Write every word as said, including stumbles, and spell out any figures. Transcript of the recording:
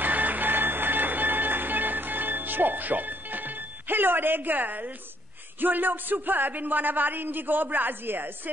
Swap Shop. Hello there, girls. You look superb in one of our indigo brassieres.